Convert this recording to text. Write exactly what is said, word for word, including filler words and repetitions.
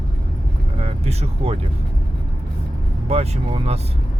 е, пішоходів. Бачимо, у нас.